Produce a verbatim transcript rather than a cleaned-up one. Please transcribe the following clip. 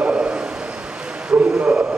ಪ್ರಮುಖ.